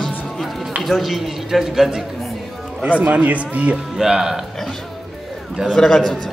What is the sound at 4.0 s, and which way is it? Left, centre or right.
Speech, centre.